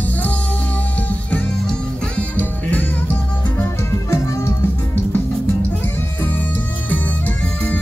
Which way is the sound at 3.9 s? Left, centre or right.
Left.